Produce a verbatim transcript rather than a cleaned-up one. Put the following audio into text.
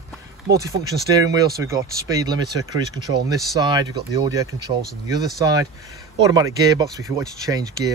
Multifunction steering wheel, so we've got speed limiter, cruise control on this side, we've got the audio controls on the other side, automatic gearbox if you want to change gear.